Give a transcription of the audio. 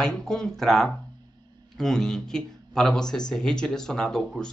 Encontrar um link para você ser redirecionado ao curso.